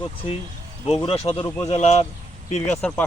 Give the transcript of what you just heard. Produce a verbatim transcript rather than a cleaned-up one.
করছি বগুড়া সদর উপজেলার পীরগাছার।